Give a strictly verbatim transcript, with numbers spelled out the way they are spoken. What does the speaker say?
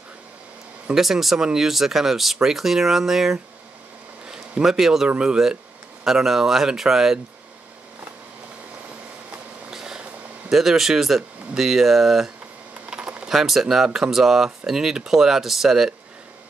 I'm guessing someone used a kind of spray cleaner on there. You might be able to remove it. I don't know. I haven't tried. The other issue is that the uh, time set knob comes off, and you need to pull it out to set it.